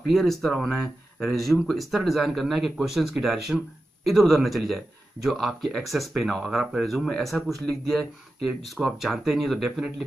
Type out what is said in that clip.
Clear इस तरह होना है, रिज्यूम को इस तरह डिज़ाइन करना है कि क्वेश्चंस की डायरेक्शन इधर उधर न चली जाए, जो आपके एक्सेस पे ना हो। अगर आपने रिज्यूम में ऐसा कुछ लिख दिया है कि जिसको आप जानते नहीं, तो डेफिनेटली।